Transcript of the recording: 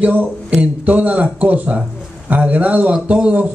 Yo en todas las cosas agrado a todos.